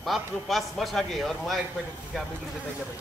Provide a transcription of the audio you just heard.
মাত্র 5 মাস আগে ওর মায়ের পেটের থেকে আমি নিজে তাই না।